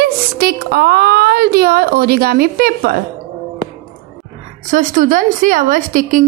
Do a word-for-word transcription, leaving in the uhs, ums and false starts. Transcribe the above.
Stick all your origami paper. So students, see our sticking.